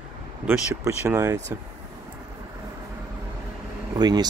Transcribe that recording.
Дощик починається. Виніс.